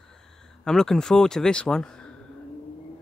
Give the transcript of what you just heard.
I'm looking forward to this one.